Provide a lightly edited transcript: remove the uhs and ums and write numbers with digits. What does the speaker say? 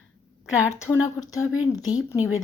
প্রার্থনা করতে হবে, দীপ নিবেদন।